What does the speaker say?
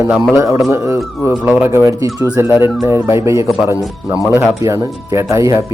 നമ്മൾ അവിടെ നിന്ന് ഫ്ലവറൊക്കെ മേടിച്ച് ഇച്ചൂസ് എല്ലാവരും ബൈ ബൈ ഒക്കെ പറഞ്ഞു. നമ്മൾ ഹാപ്പിയാണ്, ചേട്ടായി ഹാപ്പി.